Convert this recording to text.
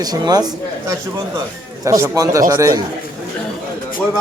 শিং মাছ 450। 450। আর এই